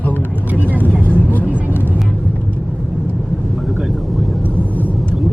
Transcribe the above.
우리 방면 우회전입니다. 바닷가에 다 보이네.